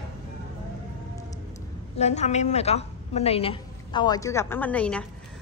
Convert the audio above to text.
Lên thăm em rồi con. Money nè. Đâu rồi chưa gặp mấy Money nè.